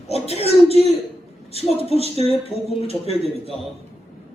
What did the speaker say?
어떻게든지 스마트폰 시대에 복음을 접해야 되니까.